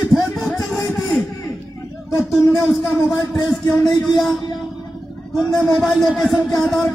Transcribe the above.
Facebook चल रही थी, तो तुमने उसका मोबाइल ट्रेस क्यों नहीं किया? तुमने मोबाइल लोकेशन के आधार।